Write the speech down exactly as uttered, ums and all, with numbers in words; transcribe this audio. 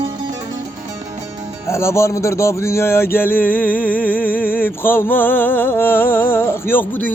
Hele var mıdır da bu dünyaya gelip kalmak? Yok bu dünya.